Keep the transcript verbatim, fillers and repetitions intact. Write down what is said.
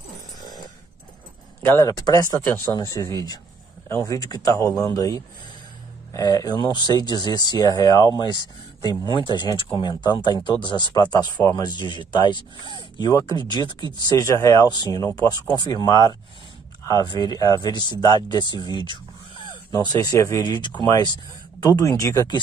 Galera, presta atenção nesse vídeo. É um vídeo que tá rolando aí. É, eu não sei dizer se é real, mas tem muita gente comentando, tá em todas as plataformas digitais. E eu acredito que seja real sim. Eu não posso confirmar a, ver, a vericidade desse vídeo. Não sei se é verídico, mas tudo indica que